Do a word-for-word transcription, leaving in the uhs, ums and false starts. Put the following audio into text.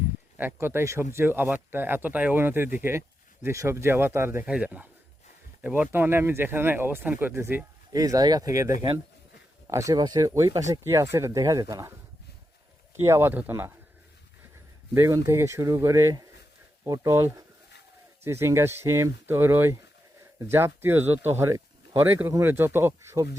এক কথায় সবজি আবাদটা এতটাই অবনতির দিকে যে সবজি আবাদ আর দেখাই যায় না। বর্তমানে আমি যেখানে অবস্থান করতেছি এই জায়গা থেকে দেখেন আশেপাশে ওই পাশে কি আছে এটা দেখা যেত না, কি আবাদ হতো না। বেগুন থেকে শুরু করে পটল, চিচিঙ্গা, শিম, তরই যাবতীয় যত হরেক হরেক রকমের যত সবজি।